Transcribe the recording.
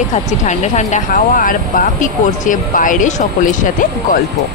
খাচ্ছি ঠান্ডা ঠান্ডা হাওয়া, আর বাপি করছে বাইরে সকলের সাথে গল্প।